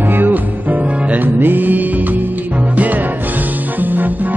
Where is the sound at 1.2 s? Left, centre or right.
Right.